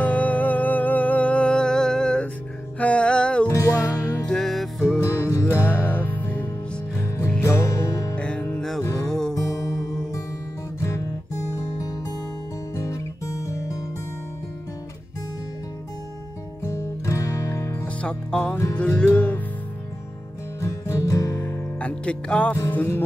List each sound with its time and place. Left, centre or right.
0.0 s music: left
3.4 s music: left
4.3 s music: centre
5.0 s music: left
5.5 s music: left
7.4 s music: left
8.2 s music: centre
8.5 s music: centre
9.3 s music: left
12.7 s music: left
16.6 s music: left
17.8 s music: centre
20.6 s music: left
21.7 s music: centre